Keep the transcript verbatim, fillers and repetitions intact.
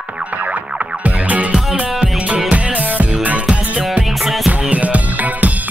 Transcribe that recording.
Work it harder, make it better, do it faster, makes us stronger.